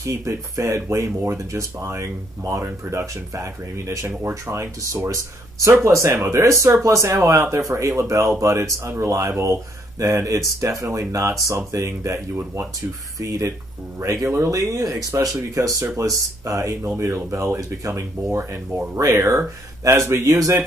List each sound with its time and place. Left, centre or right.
0.0 s speech: right
13.9 s speech: right